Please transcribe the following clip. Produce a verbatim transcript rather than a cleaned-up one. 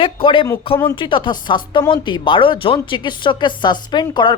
করে মুখ্যমন্ত্রী তথা স্বাস্থ্যমন্ত্রী বারো জন চিকিৎসককে সাসপেন্ড করার।